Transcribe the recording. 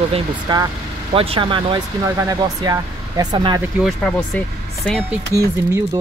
Vem buscar, pode chamar nós que nós vai negociar essa nave aqui hoje pra você, 115 mil.